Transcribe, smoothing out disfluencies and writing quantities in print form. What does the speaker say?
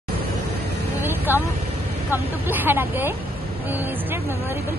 We will come to plan again. We visited memorable.